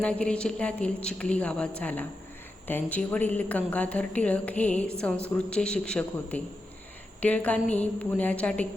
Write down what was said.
रत्नागिरी जिल्ह्यातील चिखली गावात झाला. त्यांचे वडील गंगाधर टिळक हे संस्कृतचे शिक्षक होते. टिळकांनी पुण्याच्या.